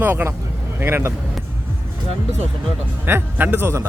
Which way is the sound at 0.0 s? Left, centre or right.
Right.